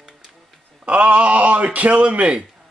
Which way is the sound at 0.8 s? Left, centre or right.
Right.